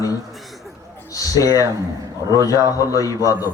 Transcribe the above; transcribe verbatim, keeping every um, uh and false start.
Same রোজা হলো ইবাদত।